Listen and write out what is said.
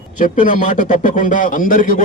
చెప్పిన మాట తప్పకుండా అందరికీ.